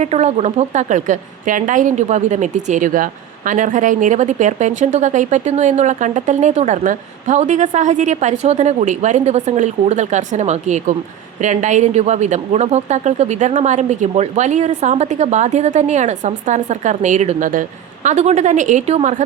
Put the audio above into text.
നേരിട്ടുള്ള ഗുണഭോക്താക്കൾക്ക് 2000 രൂപ വീതം എത്തിച്ചേരുക. അനർഹരായി നിരവധി പേർ പെൻഷൻ തുക കൈപ്പറ്റുന്നു എന്നുള്ള കണ്ടെത്തലിനെ തുടർന്ന് ഭൗതിക സാഹചര്യ പരിശോധന കൂടി വരും ദിവസങ്ങളിൽ കൂടുതൽ കർശനമാക്കിയേക്കും. 2000 രൂപ വീതം ഗുണഭോക്താക്കൾക്ക് വിതരണം ആരംഭിക്കുമ്പോൾ വലിയൊരു സാമ്പത്തിക ബാധ്യത തന്നെയാണ് സംസ്ഥാന സർക്കാർ നേരിടുന്നത്. അതുകൊണ്ട് തന്നെ ഏറ്റവും അർഹത